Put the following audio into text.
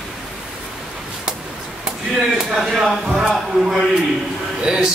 Cine este acela împăratul măririi?